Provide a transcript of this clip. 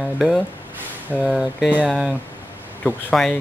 Đỡ cái trục xoay.